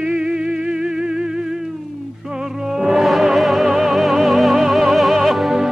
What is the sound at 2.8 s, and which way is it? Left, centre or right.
Music, centre.